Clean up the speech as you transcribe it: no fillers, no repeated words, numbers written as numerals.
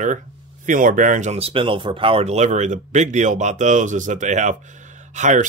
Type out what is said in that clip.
A few more bearings on the spindle for power delivery. The big deal about those is that they have higher